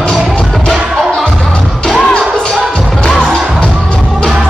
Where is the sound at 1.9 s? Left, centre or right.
Centre.